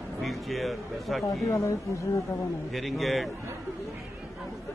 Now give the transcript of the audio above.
Wheel chair, Baisakhi, hearing aid.